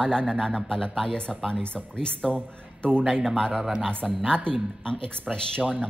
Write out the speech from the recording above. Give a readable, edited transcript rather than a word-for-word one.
Nananampalataya sa Panginoon Kristo, tunay na mararanasan natin ang ekspresyon ng